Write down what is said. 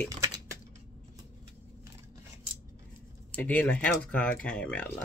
And then the house card came out.